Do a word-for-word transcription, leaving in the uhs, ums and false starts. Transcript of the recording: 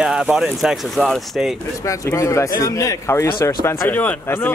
Yeah, I bought it in Texas, out of state. Hey, Spencer, you can do the back seat. Hey, I'm Nick. How are you, sir? Spencer. How you doing? Nice to meet